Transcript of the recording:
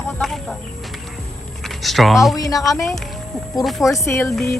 Takot ako pa. Strong. Pauwi na kami. Puro for sale dito.